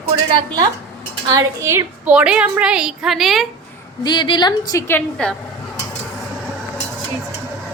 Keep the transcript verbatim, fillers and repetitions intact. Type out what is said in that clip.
করে রাখলাম। আর এরপরে আমরা এইখানে দিয়ে দিলাম চিকেনটা।